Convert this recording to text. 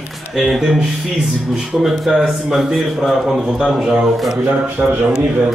Em termos físicos, como é que está a se manter para quando voltarmos ao campeonato estar já ao nível?